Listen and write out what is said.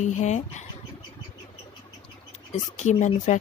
है। इसकी।